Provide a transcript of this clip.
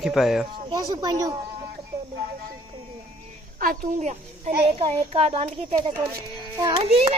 کی پئے ہو؟ یسو پنجو۔ آ توں گیا۔ ایک بند کیتے تے کھول۔ ہاں جی۔